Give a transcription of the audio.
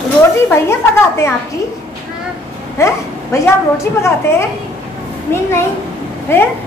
रोटी भैया पकाते हैं आपकी? हाँ। हैं भैया, आप रोटी पकाते हैं? मैं नहीं। फिर?